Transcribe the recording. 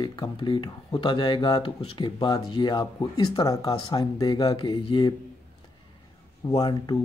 Complete होता जाएगा तो उसके बाद ये आपको इस तरह का साइन देगा कि ये 1 2।